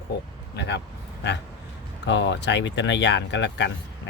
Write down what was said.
66 นะครับนะ ก็ใช้วิจารณญาณกันละกันนะ